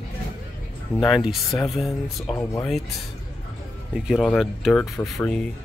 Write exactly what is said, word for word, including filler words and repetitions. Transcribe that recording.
ninety-sevens, all white. You get all that dirt for free.